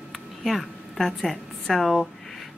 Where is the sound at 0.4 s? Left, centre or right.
Centre.